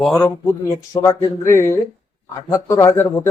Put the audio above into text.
বহরমপুর লোকসভা কেন্দ্রে 78,000 ভোটে।